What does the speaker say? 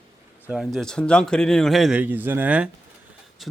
자, 이제 천장 클리닝을 해야 되기 전에.